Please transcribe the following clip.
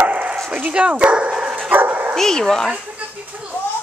Where'd you go? There you are.